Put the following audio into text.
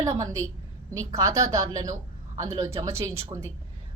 మంది నీ ఖాతాదారులను అందులో జమ చేయించుకుంది.